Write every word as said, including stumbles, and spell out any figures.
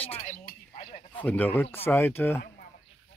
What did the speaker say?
Von der Rückseite.